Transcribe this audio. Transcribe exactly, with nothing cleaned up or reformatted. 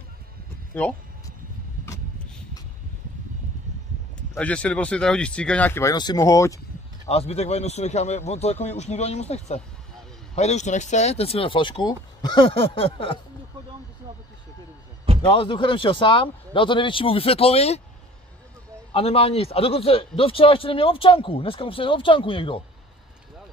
Jo? Takže si prostě tady hodíš cíga, nějaký vajno si mu hoď. A zbytek vajnosu necháme, on to jako už nikdo ani moc nechce. Hajde už to nechce, ten si vezme flašku. No ale s důchodem šel sám, dal to největšímu Vyfetlovi a nemá nic. A dokonce do včera ještě neměl občanku, dneska mu přijde občanku někdo.